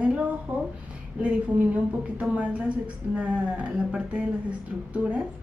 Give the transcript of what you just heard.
El ojo, le difuminé un poquito más la parte de las estructuras.